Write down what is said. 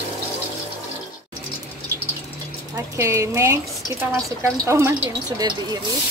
Oke, next kita masukkan tomat yang sudah diiris.